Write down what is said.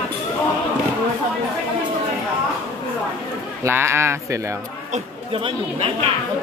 ลาอาเสร็จแล้ว อย่ามาอยู่หน้ากาก